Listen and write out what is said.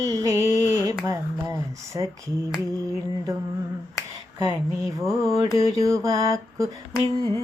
മമ സഖി വീണ്ടും കനിവോടൊരു വാക്കു.